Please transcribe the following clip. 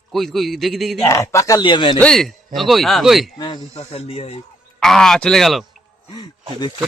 কই কই, দেখি দেখি দেখি। पकड़ लिया मैंने। এই, কই কই? मैं भी पकड़ लिया एक। চলে গেল।